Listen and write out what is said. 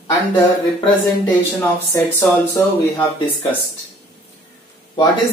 And the representation of sets also we have discussed. What is